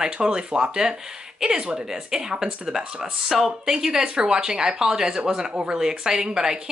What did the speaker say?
I totally flopped it. It is what it is. It happens to the best of us. So thank you guys for watching. I apologize it wasn't overly exciting, but I